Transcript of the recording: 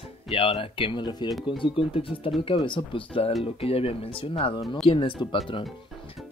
Y ahora, ¿qué me refiero con su contexto estar de cabeza? Pues a lo que ya había mencionado, ¿no? ¿Quién es tu patrón?